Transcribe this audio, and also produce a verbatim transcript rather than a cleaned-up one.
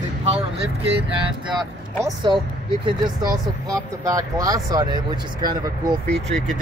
The power lift gate, and uh, also you can just also pop the back glass on it, which is kind of a cool feature. You can